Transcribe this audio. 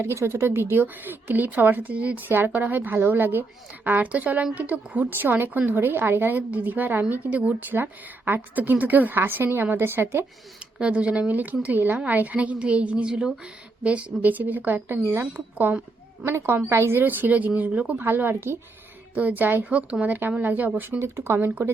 আর কি ছোটো ছোটো ভিডিও ক্লিপ সবার সাথে যদি শেয়ার করা হয় ভালোও লাগে। আর তো চলো, আমি কিন্তু ঘুরছি অনেকক্ষণ ধরেই। আর এখানে কিন্তু দিদিভাই আর আমি কিন্তু ঘুরছিলাম, আর তো কিন্তু কেউ আসেনি আমাদের সাথে, তো দুজনে মিলে কিন্তু এলাম। আর এখানে কিন্তু এই জিনিসগুলো বেশ বেছে বেছে কয়েকটা নিলাম, খুব কম মানে কম প্রাইসেরও ছিল জিনিসগুলো, খুব ভালো আর কি। তো যাই হোক, তোমাদের কেমন লাগছে অবশ্যই কিন্তু একটু কমেন্ট করে।